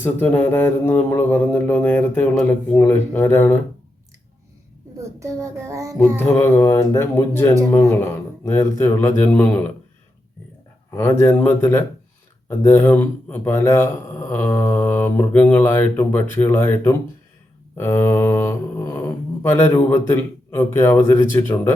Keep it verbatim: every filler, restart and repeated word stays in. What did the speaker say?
ബോധിസത്വൻ ആരായിരുന്നു നമ്മൾ പറഞ്ഞല്ലോ നേരത്തെയുള്ള ലക്കങ്ങളിൽ. ആരാണ്? ബുദ്ധ ഭഗവാൻ. ബുദ്ധ ഭഗവാന്റെ മുജ്ജന്മങ്ങളാണ്, നേരത്തെയുള്ള ജന്മങ്ങൾ. ആ ജന്മത്തിൽ അദ്ദേഹം പല ആ, മൃഗങ്ങളായിട്ടും പക്ഷികളായിട്ടും ആ, പല രൂപത്തിൽ ഒക്കെ അവതരിച്ചിട്ടുണ്ട്.